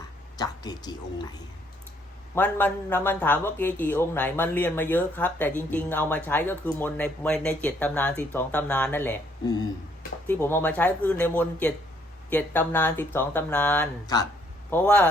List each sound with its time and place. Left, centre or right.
0.3 s a woman's voice: centre
2.3 s speech: centre